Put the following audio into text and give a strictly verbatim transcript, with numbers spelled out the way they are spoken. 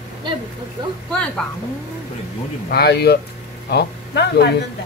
날 못 봤어? 그러니까. 그래, 이혼지는 아, 이거, 어? 이거 나는 봤는데.